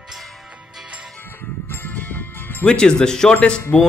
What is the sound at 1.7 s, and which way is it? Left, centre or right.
Music, left.